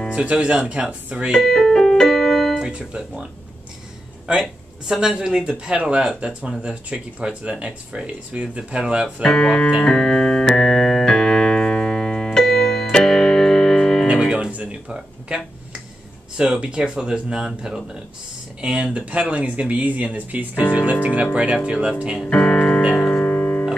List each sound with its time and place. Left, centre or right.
0.1 s speech: right
1.3 s keyboard: centre
2.5 s speech: centre
4.4 s speech: centre
9.2 s speech: centre
9.8 s keyboard: centre
12.4 s music: centre
14.3 s music: right
14.9 s speech: centre
19.0 s speech: right
22.2 s speech: centre
22.9 s music: centre